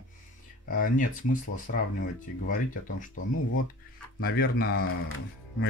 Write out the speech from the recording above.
Нет смысла сравнивать и говорить о том, что, ну вот, наверное, мы